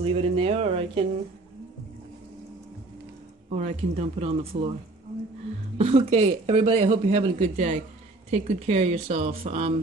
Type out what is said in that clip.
Leave it in there, or I can dump it on the floor. Okay, everybody, I hope you're having a good day. Take good care of yourself.